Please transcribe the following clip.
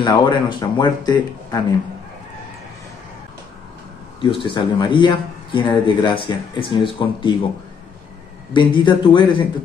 La hora de nuestra muerte. Amén. Dios te salve María, llena eres de gracia, el Señor es contigo. Bendita tú eres entre